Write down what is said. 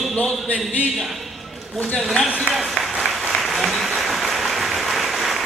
Los bendiga. Muchas gracias.